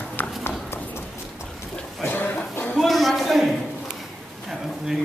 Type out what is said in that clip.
Wait, what am I saying?